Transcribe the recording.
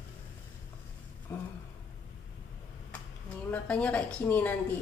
Ini makanya kayak gini nanti.